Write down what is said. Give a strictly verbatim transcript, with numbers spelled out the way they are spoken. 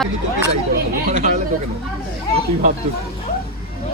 কিন্তু তোকে দায়ী করা হবে, ওখানে হারালে তোকে না, তুই ভাবতো।